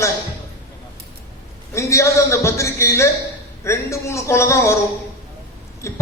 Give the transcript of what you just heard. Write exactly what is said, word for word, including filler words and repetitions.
முந்தியாவது அந்த பத்திரிகையில ரெண்டு மூணு கொலை தான் வரும்.